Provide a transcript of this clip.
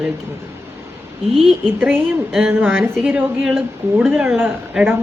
ആലോചിക്കുന്നത്. ഈ ഇത്രയും മാനസിക രോഗികൾ കൂടുതലുള്ള ഇടം.